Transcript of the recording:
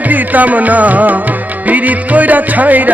দিতাম না, পীড়িত কইরা ছাইরা।